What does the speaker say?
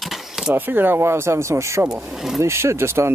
So I figured out why I was having so much trouble. They should just